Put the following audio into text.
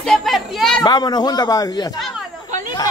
Se perdieron. Vámonos juntas para.